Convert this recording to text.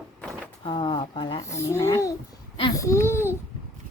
พอ พอละ อันนี้นะ อ่ะ ชี้